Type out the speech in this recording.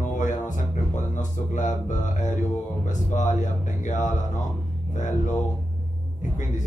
Noi erano sempre un po' del nostro club, Erio Westfalia, Bengala, no? Fellow, e quindi.